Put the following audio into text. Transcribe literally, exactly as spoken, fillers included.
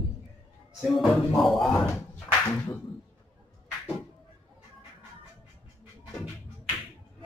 Seu Antônio de Mauá.